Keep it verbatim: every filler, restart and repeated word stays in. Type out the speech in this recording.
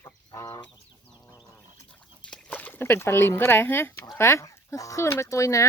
มันเป็นปลาลิมก็ได้ฮะไปขึ้นไปตัวน้ำ